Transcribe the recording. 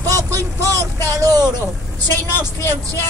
Poco importa a loro se i nostri anziani.